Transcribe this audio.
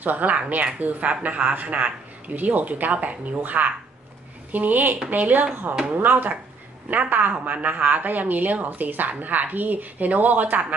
ส่วนข้างหลังเนี่ยคือแฟบนะคะ ขนาดอยู่ที่ 6.98 นิ้วค่ะ ทีนี้ในเรื่องของนอกจากหน้าตาของมันนะคะ ก็ยังมีเรื่องของสีสันค่ะ ที่ Lenovo เขาจัดมา